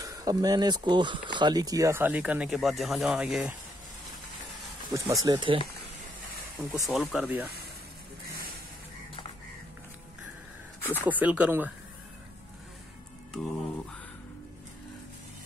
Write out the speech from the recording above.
अब मैंने इसको खाली किया, खाली करने के बाद जहाँ जहाँ ये कुछ मसले थे उनको सॉल्व कर दिया। उसको फिल करूँगा तो।